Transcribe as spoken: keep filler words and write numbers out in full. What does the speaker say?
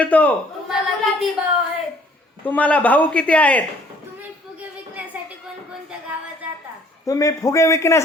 मिळतो? तुम्हाला किती भाव आहेत? तुम्हाला भाऊ किती आहेत? तुम्ही फुगे विकण्यासाठी कोणकोणत्या गावात जाता? तुम्ही फुगे विकण्यासाठी.